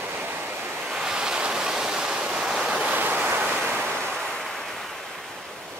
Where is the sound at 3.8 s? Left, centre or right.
Right.